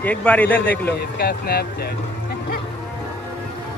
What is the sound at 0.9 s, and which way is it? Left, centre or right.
Speech, left.